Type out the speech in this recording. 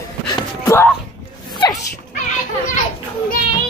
Fish.